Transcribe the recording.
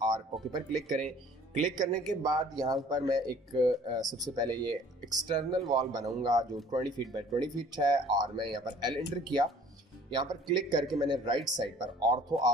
और ओके पर क्लिक करें। क्लिक करने के बाद यहाँ पर मैं एक सबसे पहले ये एक्सटर्नल वॉल बनाऊंगा जो 20 feet by 20 feet है और मैं यहाँ पर एल एंटर किया। यहाँ पर क्लिक करके मैंने राइट साइड पर ऑर्थो।